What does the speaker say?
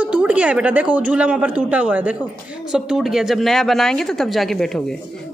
टूट गया है बेटा, देखो वो झूला वहाँ पर टूटा हुआ है, देखो सब टूट गया। जब नया बनाएंगे तो तब जाके बैठोगे।